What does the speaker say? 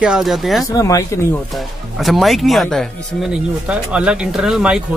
क्या आ जाते हैं? इसमें माइक नहीं होता है। अच्छा, माइक नहीं आता है इसमें, नहीं होता है, अलग इंटरनल माइक।